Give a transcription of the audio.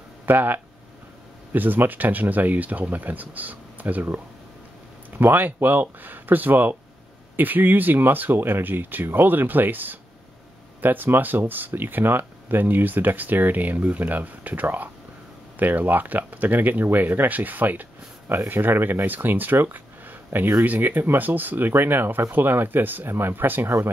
That is as much tension as I use to hold my pencils, as a rule. Why? Well, first of all, if you're using muscle energy to hold it in place, that's muscles that you cannot then use the dexterity and movement of to draw. They are locked up. They're going to get in your way. They're going to actually fight. If you're trying to make a nice clean stroke and you're using muscles, like right now, if I pull down like this and I'm pressing hard with my